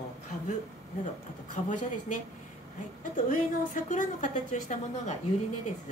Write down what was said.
カブなど、あとかぼちゃですね。はい、あと上の桜の形をしたものがゆり根です。